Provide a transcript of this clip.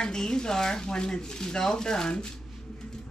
These are when he's all done.